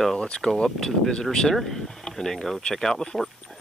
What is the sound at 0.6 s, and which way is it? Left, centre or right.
Speech, centre.